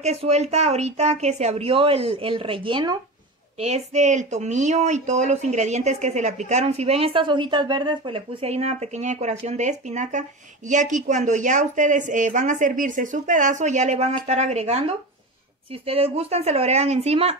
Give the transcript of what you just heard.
Que suelta ahorita que se abrió el relleno es del tomillo y todos los ingredientes que se le aplicaron. Si ven estas hojitas verdes, pues le puse ahí una pequeña decoración de espinaca. Y aquí cuando ya ustedes van a servirse su pedazo, ya le van a estar agregando. Si ustedes gustan, se lo agregan encima.